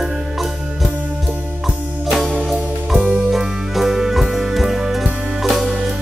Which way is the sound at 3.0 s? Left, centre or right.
Right.